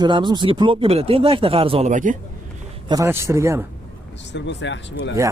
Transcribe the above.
Ko'ramizmi, sizga pul olib kelib beradi endi bankdan qarz olib, aka. Ya faqat ishtirigami? Ishtir bo'lsa yaxshi bo'ladi.